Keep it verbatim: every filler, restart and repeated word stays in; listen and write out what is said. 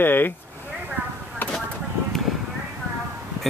And